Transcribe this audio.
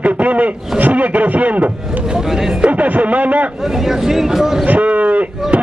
Que tiene sigue creciendo. Esta semana se